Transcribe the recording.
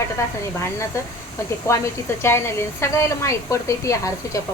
वाटत असं नाही भांडणाचं, पण ते कॉमेडीचं चॅनल आहे, सगळ्याला माहीत पडतंय ते हरसूच्या.